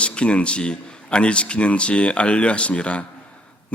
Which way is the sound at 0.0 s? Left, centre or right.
Left.